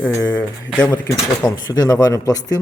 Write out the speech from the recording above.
Йдемо таким шляхом. Сюди наваримо пластину.